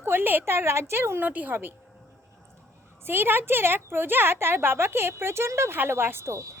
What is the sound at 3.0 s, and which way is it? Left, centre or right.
A woman's voice, right.